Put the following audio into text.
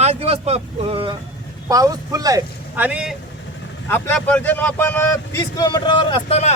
5 दिवस पाऊस फुलला आहे आणि आपल्या पर्जन्यमापन 30 किलोमीटरवर असताना.